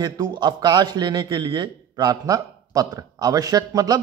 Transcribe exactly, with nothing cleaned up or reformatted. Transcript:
हेतु अवकाश लेने के लिए प्रार्थना पत्र। आवश्यक मतलब।